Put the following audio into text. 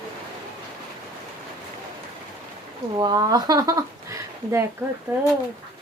Wow, দেখো তো।